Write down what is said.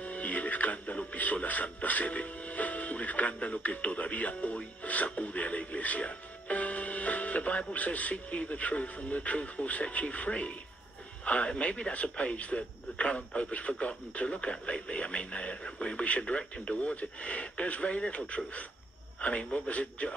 Y el escándalo pisó la Santa Sede. Un escándalo que todavía hoy sacude a la Iglesia. The Bible says, "Seek ye the truth, and the truth will set ye free." Maybe that's a page that the current Pope has forgotten to look at lately. I mean, we should direct him towards it. There's very little truth. I mean, what was it?